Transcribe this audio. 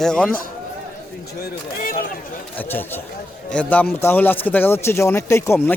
অন্য আচ্ছা আচ্ছা, এর দাম তাহলে আজকে দেখা যাচ্ছে যে অনেকটাই কম।